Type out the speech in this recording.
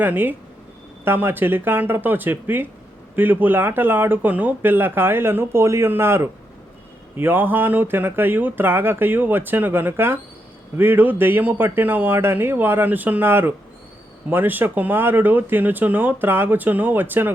అని తమ చెలికాండ్రతో చెప్పి పిలుపులాటలాడుకొను పిల్లకాయలను పోలియున్నారు. యోహాను తినకయు త్రాగకయు వచ్చెను గనుక వీడు దెయ్యము పట్టిన వాడని వారనుచున్నారు. మనుష్య కుమారుడు తినుచును త్రాగుచును వచ్చెను.